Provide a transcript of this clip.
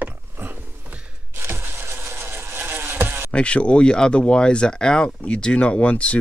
Make sure all your other wires are out. You do not want to